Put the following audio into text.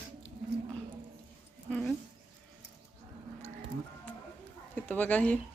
इथं बघा ही.